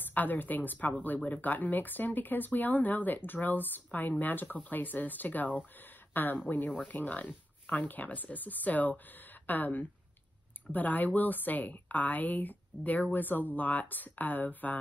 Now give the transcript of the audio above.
Other things probably would have gotten mixed in because we all know that drills find magical places to go when you're working on canvases. So, but I will say, there was a lot of